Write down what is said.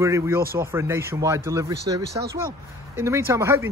We also offer a nationwide delivery service as well. In the meantime, I hope you